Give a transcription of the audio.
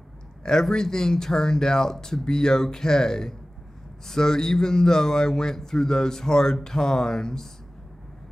Everything turned out to be okay. So even though I went through those hard times,